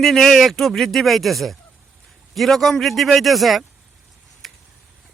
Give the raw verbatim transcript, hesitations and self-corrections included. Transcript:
দিনে একটু বৃদ্ধি পাইতেছে। কীরকম বৃদ্ধি পাইতেছে?